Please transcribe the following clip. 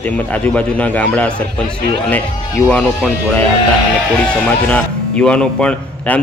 તેમજ આજુબાજુના ગામડા સરપંચશ્રીઓ અને યુવાનો પણ જોડાયા હતા અને કોળી સમાજના યુવાનો પણ. રામ.